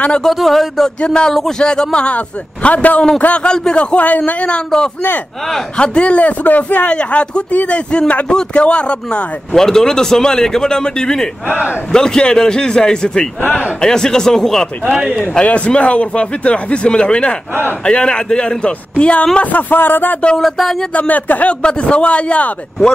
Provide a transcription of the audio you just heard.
Canagod u hoydho jinnaa lagu sheega mahaase. Hadda ununkaa qalbiga ku hayna inaan dhoofnee, haddii leesdhoofihayo xaad ku diidaysiin macbuudka waa rabnaahe. Waar dowladda Soomaaliya gabadhaa ma dhiibine, dalkii ay dhalashadiisa haysatay ayaa si qasaba ku qaatay. Agaasimaha warfaafinta xafiiska madaxweynaha ayaana caddeeyey arrintaas. Yaa ma safaaradaa dowladdaanyo dhammeedka xoog badisa waa yaabe.